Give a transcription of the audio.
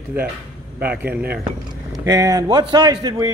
To that back in there. And what size did we